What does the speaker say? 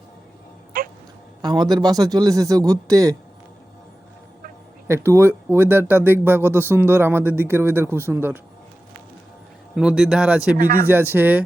আমাদের বাসা চলে এসেছো ঘুরতে? একটু ওয়েদারটা দেখবা কত সুন্দর। আমাদের দিকের ওয়েদার খুব সুন্দর। নদীর ধার আছে, ব্রিজ আছে।